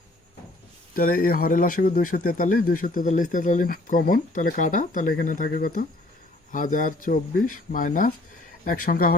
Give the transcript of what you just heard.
তাহলে এই হরের লসাগু 243, 243 43 কমন, তাহলে কাটা, তাহলে এখানে থাকে কত? 1024 মাইনাস এক সংখ্যা।